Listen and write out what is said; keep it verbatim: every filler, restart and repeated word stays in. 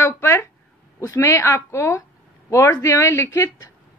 ऊपर, उसमें आपको वर्ड्स दिए हुए लिखित।